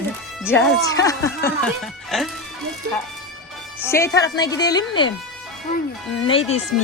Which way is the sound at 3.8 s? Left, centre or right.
Centre.